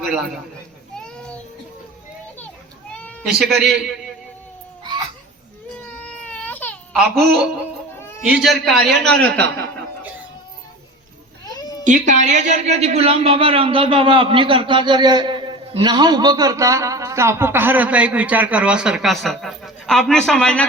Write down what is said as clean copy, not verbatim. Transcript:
लागा. इसे करी आपू ही जर कार्य ना रहता, ही कार्य जर कधी गुलाम बाबा रामदास बाबा अपनी करता जर ना उभं करता, तर आपू कहा रहता, एक विचार करवा सरकार सर आपने समाजना.